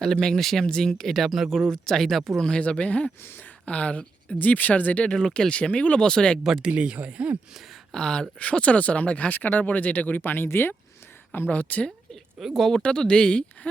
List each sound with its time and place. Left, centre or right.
0.0 s speech: centre
2.4 s speech: centre
5.0 s speech: centre
6.0 s speech: centre
6.4 s speech: centre
6.7 s speech: right
7.9 s speech: centre; by 10.8 s left
11.3 s speech: left
12.4 s speech: centre
12.8 s speech: centre